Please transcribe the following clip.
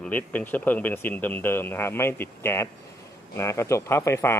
ลิตร เป็นเชื้อเพลิงเบนซินเดิมๆนะฮะไม่ติดแก๊ส นะกระจกพับไฟฟ้า